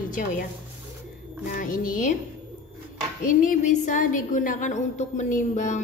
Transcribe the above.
Hijau ya. Nah, ini bisa digunakan untuk menimbang.